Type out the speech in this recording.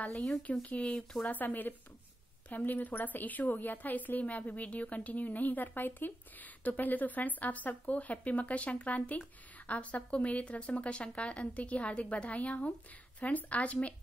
डाल रही हूँ क्योंकि थोड़ा सा मेरे फैमिली में थोड़ा सा इशू हो गया था, इसलिए मैं अभी वीडियो कंटिन्यू नहीं कर पाई थी। तो पहले तो फ्रेंड्स आप सबको हैप्पी मकर संक्रांति, आप सबको मेरी तरफ से मकर संक्रांति की हार्दिक बधाइयाँ हों। फ्रेंड्स आज मैं